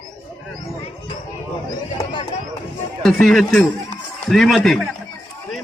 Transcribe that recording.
CH Shrimati.